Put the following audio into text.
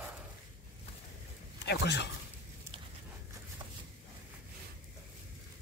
よっこいしょ。